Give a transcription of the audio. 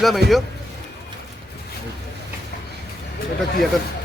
এই যে এটা কি একটা?